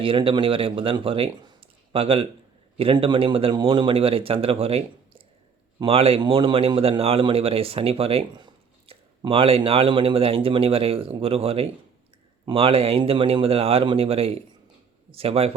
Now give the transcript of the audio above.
2 மணி வரை புதன் ஹோரை, பகல் 2 மணி முதல் 3 மணி வரை சந்திரஹோரை, மாலை 3 மணி முதல் 4 மணி வரை சனி ஹோரை, மாலை 4 மணி முதல் 5 மணி வரை குரு ஹோரை, மாலை 5 மணி முதல் 6 மணி வரை செவ்வாய்.